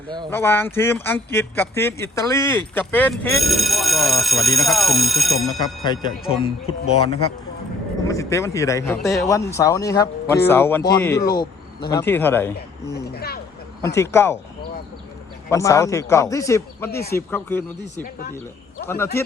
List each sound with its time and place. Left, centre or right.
0.3 s speech: centre
5.5 s speech: centre
12.9 s speech: left
13.8 s speech: centre
15.4 s speech: centre
16.9 s speech: left
17.2 s speech: centre
18.0 s speech: left
18.9 s speech: centre